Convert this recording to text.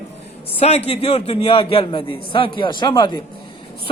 Sanki diyor dünya gelmedi, sanki yaşamadı.